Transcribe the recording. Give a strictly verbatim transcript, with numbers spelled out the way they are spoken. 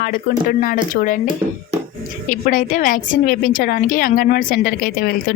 ఆడుకుంటున్నాడో చూడండి. ఇప్పుడైతే వ్యాక్సిన్ వేపించడానికి అంగన్వాడీ సెంటర్కి అయితే వెళ్తున్నాం.